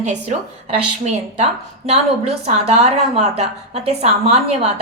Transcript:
ಹೆಸರು ರಶ್ಮಿ ಅಂತ. ನಾನೊಬ್ಬಳು ಸಾಧಾರಣವಾದ ಮತ್ತು ಸಾಮಾನ್ಯವಾದ.